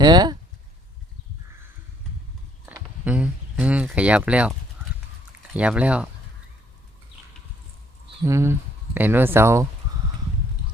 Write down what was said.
เออ ขยับแล้ว ขยับแล้ว ไดโนเสาร์